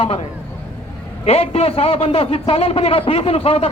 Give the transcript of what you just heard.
नये. एक दिवस शाळा बंद असली चालेल, पण एका फीचं नुकसान होता.